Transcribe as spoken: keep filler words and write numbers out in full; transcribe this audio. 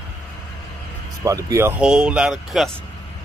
It's about to be a whole lot of cussing.